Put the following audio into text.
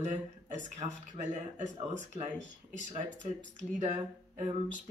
Als Kraftquelle, als Ausgleich. Ich schreibe selbst Lieder, spiele.